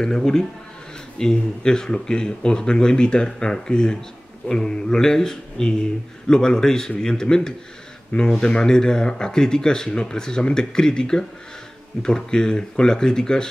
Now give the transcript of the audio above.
Neguri, y es lo que os vengo a invitar a que lo leáis y lo valoréis, evidentemente, no de manera acrítica, sino precisamente crítica, porque con la crítica